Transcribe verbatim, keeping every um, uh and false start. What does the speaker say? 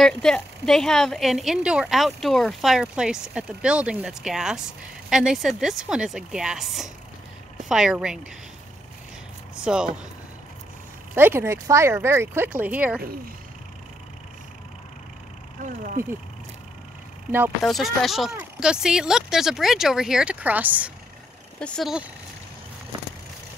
They have an indoor-outdoor fireplace at the building that's gas, and they said this one is a gas fire ring. So they can make fire very quickly here. Nope, those are special. Go see, look, there's a bridge over here to cross this little.